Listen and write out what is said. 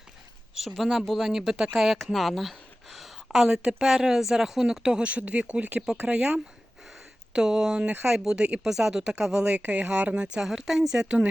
Щоб вона була ніби така, як нана. Але тепер за рахунок того, що дві кульки по краям, то нехай буде і позаду така велика і гарна ця гортензія, то.